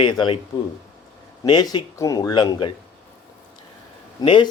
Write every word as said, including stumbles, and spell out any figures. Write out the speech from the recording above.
தலைப்பு நேசிக்கும் உள்ளங்கள். நேசி.